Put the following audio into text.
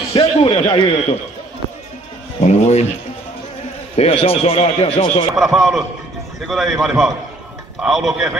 Segura, Jailton. Olha, oi. Atenção, Soró, atenção, Soró. Para Paulo. Segura aí, Marivaldo. Paulo que vem.